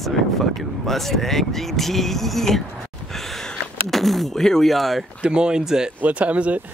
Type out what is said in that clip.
Sweet fucking Mustang GT. Here we are. Des Moines at, what time is it?